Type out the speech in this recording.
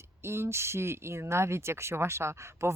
інші, і навіть якщо ваша